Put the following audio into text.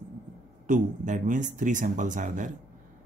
2, that means 3 samples are there.